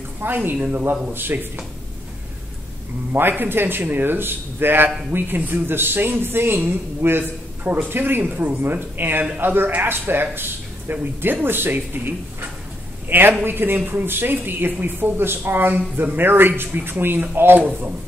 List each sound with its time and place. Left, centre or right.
0.2 s speech: right
0.6 s a man's voice: right
1.1 s speech: right
3.1 s speech: right